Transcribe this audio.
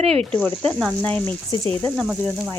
ഇട്ട് കൊടുത്ത് നന്നായി മിക്സ് ചെയ്ത് നമുക്കിതൊന്ന്